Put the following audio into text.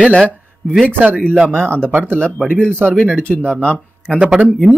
வேலை விவேக் சார் இல்லாம அந்த படத்துல வடிவேலு சார்வே நடிச்சிருந்தாருன்னா அந்த படம் இன்னும்